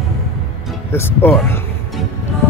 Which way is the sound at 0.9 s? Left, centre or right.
Centre.